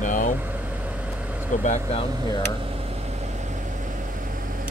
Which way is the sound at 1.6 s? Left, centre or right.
Left.